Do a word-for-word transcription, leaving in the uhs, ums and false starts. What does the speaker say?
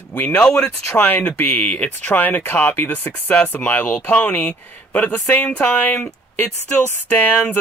We know what it's trying to be. It's trying to copy the success of My Little Pony, but at the same time, it still stands